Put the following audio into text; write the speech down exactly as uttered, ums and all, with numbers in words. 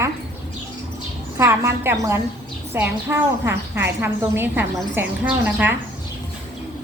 ค่ะมันจะเหมือนแสงเข้าค่ะ ถ่ายทำตรงนี้ค่ะ เหมือนแสงเข้านะคะ